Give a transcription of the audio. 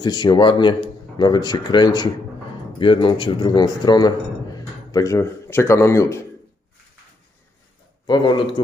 Ładnie, nawet się kręci w jedną czy w drugą stronę. Także czeka na miód. Powolutku.